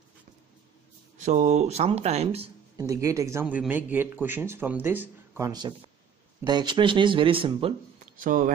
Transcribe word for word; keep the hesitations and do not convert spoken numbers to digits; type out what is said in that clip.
So sometimes in the GATE exam we may get questions from this concept. The explanation is very simple. So